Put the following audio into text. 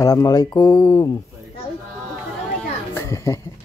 Assalamualaikum.